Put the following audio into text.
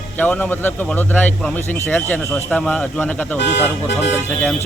કહેવાનો મતલબ કે વડોદરા એક પ્રોમિસિંગ શહેર છે અને સ્વચ્છતામાં હજુ આના કરતાં વધુ સારું પરફોર્મ કરી શકે એમ છે.